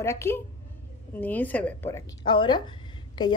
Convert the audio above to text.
Por aquí, ni se ve por aquí. Ahora que ya